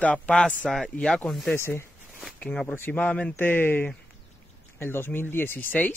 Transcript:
Pasa y acontece que en aproximadamente el 2016.